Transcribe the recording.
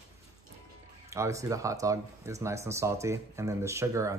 Obviously the hot dog is nice and salty, and then the sugar on